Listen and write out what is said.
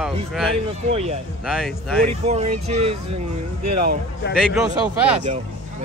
He's not even 4 yet. Nice, nice. 44 inches and you know. They grow so fast. They do.